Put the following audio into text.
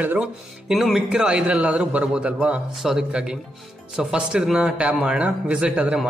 ಹೇಳಿದ್ರು ಇನ್ನು ಮಿಕ್ಕಿರೋ ಐದರಲ್ಲಾದ್ರೂ ಬರ್ಬೋದಲ್ವಾ. ಸೊ ಅದಕ್ಕಾಗಿ ಸೊ ಫಸ್ಟ್ ಇದನ್ನ ಟ್ಯಾಬ್ ಮಾಡೋಣ, ವಿಸಿಟ್ ಆದ್ರೆ.